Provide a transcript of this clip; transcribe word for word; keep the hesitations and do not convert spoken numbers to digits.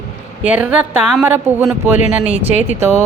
ఎర్ర తామర పువ్వును పోలిన నీ చేతితో.